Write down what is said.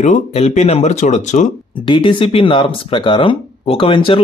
మీరు LP number చూడొచ్చు. DTCP norms ప్రకారం ఒక వెంచర్.